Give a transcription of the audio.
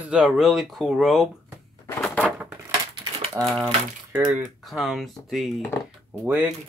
This is a really cool robe. Here comes the wig.